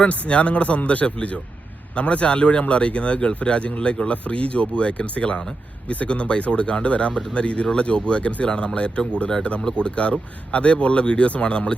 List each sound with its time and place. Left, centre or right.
0.0 s speech: left